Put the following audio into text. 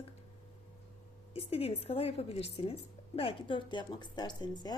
İstediğiniz kadar yapabilirsiniz. Belki 4 de yapmak isterseniz eğer.